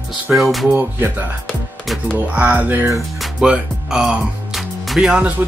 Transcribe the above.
The spell book, you got the little eye there. But be honest with